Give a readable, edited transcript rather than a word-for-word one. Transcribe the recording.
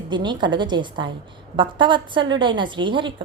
సిద్ధిని కలుగజేస్తాయి. భక్తవత్సలుడైన శ్రీహరి.